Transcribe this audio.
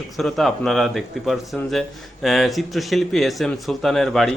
শ্রোতা, আপনারা দেখতে পাচ্ছেন যে চিত্রশিল্পী SM সুলতানের বাড়ি।